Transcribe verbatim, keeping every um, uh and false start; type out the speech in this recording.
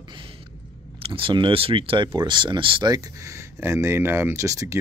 Some nursery tape or a, and a stake, and then um, just to give